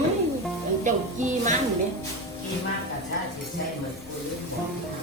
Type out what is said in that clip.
เจ้าจี้มันเนี่ย ที่มากกับชาติใช่เหมือนกูลืมบอก.